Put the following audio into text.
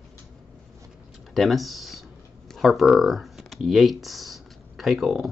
Demis, Harper, Yates, Keuchel.